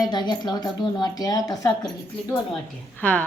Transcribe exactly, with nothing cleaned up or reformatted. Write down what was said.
मैदा घेतला होता दोन वाट्या, आता साखर घेतली दोन वाट्या. हा.